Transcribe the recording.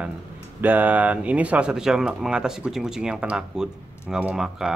Dan ini salah satu cara mengatasi kucing-kucing yang penakut, nggak mau makan.